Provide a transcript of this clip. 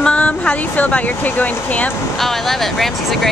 Mom, how do you feel about your kid going to camp? Oh, I love it. Ramsey's a great